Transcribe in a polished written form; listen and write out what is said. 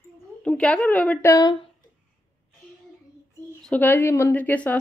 तुम क्या कर रहे हो बेटा? सो गाइस ये मंदिर के साथ।